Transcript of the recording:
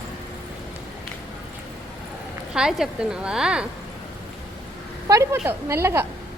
Hi చెప్తున్నావా? పడిపోతావు మెల్లగా.